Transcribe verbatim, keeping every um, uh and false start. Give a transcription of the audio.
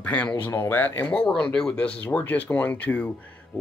panels and all that. And what we're gonna do with this is we're just going to